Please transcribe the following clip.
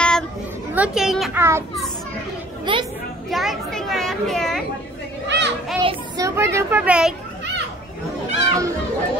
Looking at this giant stingray up here, and it's super duper big.